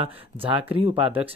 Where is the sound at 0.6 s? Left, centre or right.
Right.